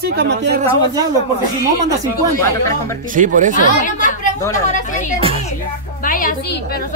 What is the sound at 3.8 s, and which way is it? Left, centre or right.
A woman's voice, left.